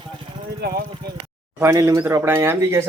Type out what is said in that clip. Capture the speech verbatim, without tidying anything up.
Finally મિત્રો, આપણે અહીંયા આવી ગયા છે.